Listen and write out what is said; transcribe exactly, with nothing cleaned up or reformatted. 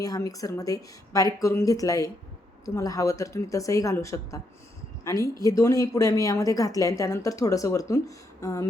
हा मिक्सरमध्ये बारीक करून घेतला आहे. तुम्हाला हवं तर तुम्ही तसंही घालू शकता. आणि हे दोन्ही पुड्या मी यामध्ये घातल्या आणि त्यानंतर थोडंसं वरतून.